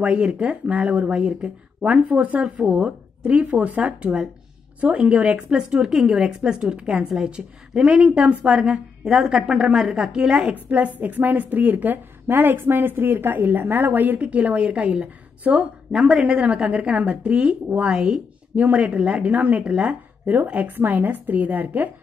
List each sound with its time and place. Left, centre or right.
0.0 s a woman's voice: right
10.4 s a woman's voice: right